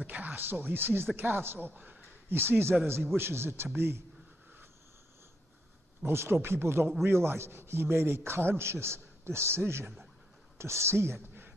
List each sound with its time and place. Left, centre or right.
0.0 s speech: right
2.7 s a man's voice: centre
3.2 s a man's voice: right
6.0 s a man's voice: right